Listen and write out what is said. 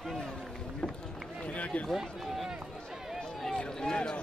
¿Quién fue?